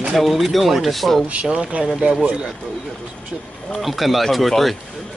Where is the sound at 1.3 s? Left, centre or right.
Right.